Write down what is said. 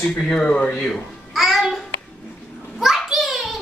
Superhero are you? Lucky!